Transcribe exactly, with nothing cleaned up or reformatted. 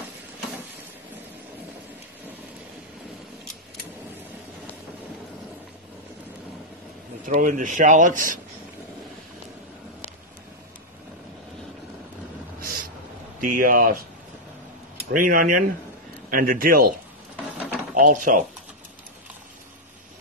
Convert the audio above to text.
Throw in the shallots, the uh, green onion, and the dill also.